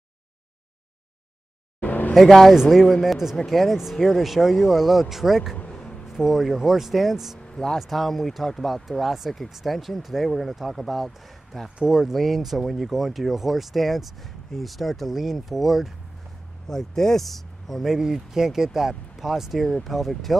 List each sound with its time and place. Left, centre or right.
1.8 s vehicle: left
2.1 s speech: centre
2.5 s speech: centre
2.8 s speech: centre
5.7 s a sound: centre
6.0 s speech: centre
7.3 s vehicle: centre
7.8 s speech: centre
17.9 s speech: centre